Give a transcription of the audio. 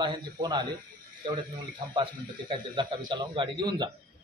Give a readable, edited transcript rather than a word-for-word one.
ह्यांचे फोन आले, तेवढ्यात मी म्हणलं थांब 5 मिनटं, ते काहीतरी धक्का बिका लावून गाडी घेऊन जा.